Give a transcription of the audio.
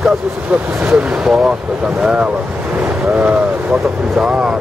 Caso você estiver precisando de porta, janela, porta frisada,